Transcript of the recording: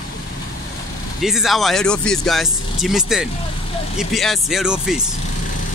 This is our head office, guys. Germiston EPS head office.